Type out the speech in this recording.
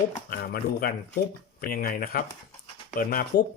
ปุ๊บมาดูกันปุ๊บเป็นยังไงนะครับ เปิดมาปุ๊บ